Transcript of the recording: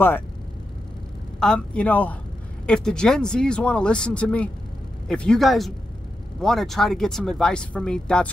But, you know, if the Gen Zs want to listen to me, if you guys want to try to get some advice from me, that's